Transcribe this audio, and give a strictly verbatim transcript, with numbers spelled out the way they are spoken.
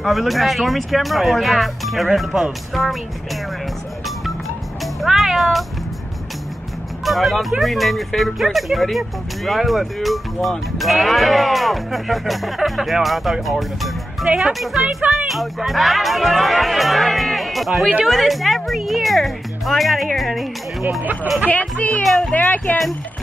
Are we looking at Stormy's camera or yeah. the camera? Ever hit the post? Stormy's camera. Smile. All right, on three, name your favorite person. Ready? Three, Rylan. Two, one. Rylan. Yeah, I thought we all were gonna say Rylan. Say happy twenty twenty! Happy twenty twenty! We do this every year. Oh, I got it here, honey. Can't see you. There I can.